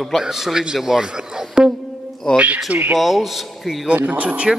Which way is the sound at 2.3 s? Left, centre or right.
Right.